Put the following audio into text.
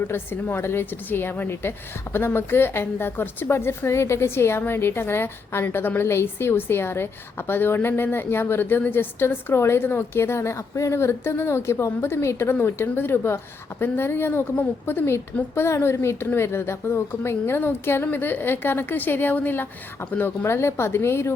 ഡ്രസ്സിന് മോഡൽ വെച്ചിട്ട് ചെയ്യാൻ വേണ്ടിയിട്ട്. അപ്പോൾ നമുക്ക് എന്താ കുറച്ച് ബഡ്ജറ്റ് ഫ്രണ്ട്ലി ആയിട്ടൊക്കെ ചെയ്യാൻ വേണ്ടിയിട്ട് അങ്ങനെ ആണ് കേട്ടോ നമ്മൾ ലേസ് യൂസ് ചെയ്യാറ്. അപ്പോൾ അതുകൊണ്ട് തന്നെ ഞാൻ വെറുതെ ഒന്ന് ജസ്റ്റ് ഒന്ന് സ്ക്രോൾ ചെയ്ത് നോക്കിയതാണ്. അപ്പോഴാണ് വെറുതെ ഒന്ന് നോക്കിയപ്പോൾ 9 മീറ്റർ 150 രൂപ. അപ്പോൾ എന്തായാലും ഞാൻ നോക്കുമ്പോൾ 30 മീറ്റർ 30ആണ് ഒരു മീറ്ററിന് വരുന്നത്. അപ്പോൾ നോക്കുമ്പോൾ എങ്ങനെ നോക്കിയാലും ഇത് കണക്ക് ശരിയാവുന്നില്ല. അപ്പോൾ നോക്കുമ്പോഴല്ലേ 17 രൂപ.